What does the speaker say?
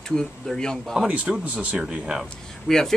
Two of their young bodies. How many students this year do you have? We have